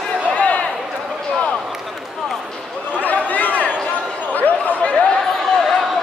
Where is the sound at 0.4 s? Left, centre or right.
Left.